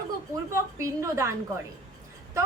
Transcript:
পূর্বক পিণ্ড দান করে।